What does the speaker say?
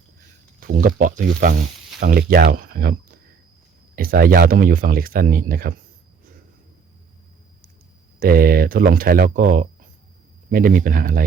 ถุงกระเป๋าต้องอยู่ฝั่งเหล็กยาวนะครับ ไอ้สายยาวต้องมาอยู่ฝั่งเหล็กสั้นนี้นะครับ แต่ทดลองใช้แล้วก็ ไม่ได้มีปัญหาอะไร